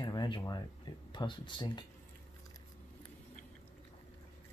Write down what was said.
Can't imagine why pus would stink.